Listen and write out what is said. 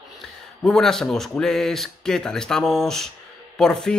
Muy buenas, amigos culés, ¿qué tal estamos? Por fin.